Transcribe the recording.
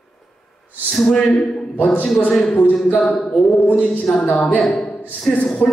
숲을 멋진 것을 보여주니까 5분이 지난 다음에 스트레스.